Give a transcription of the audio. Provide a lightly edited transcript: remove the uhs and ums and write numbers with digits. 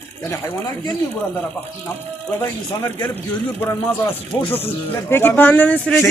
Yani hayvanlar gelmiyor buralara bak. Burada insanlar gelip görüyor buranın manzarası. Hoş olsun. Peki pandemi süreci.